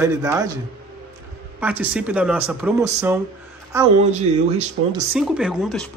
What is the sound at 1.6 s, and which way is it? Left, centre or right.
Speech, centre.